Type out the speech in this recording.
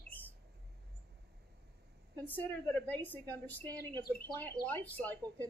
Consider that a basic understanding of the plant life cycle can